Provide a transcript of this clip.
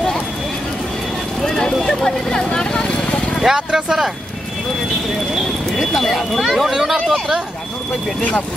ಯಾತ್ರ ಸರ? ಇವನಾರ್ ತೋತ್ರ?